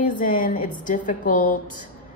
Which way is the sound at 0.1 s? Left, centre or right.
Left.